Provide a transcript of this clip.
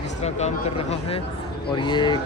इस तरह काम कर रहा है और ये।